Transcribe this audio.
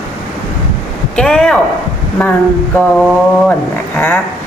แก้วมังกรนะคะ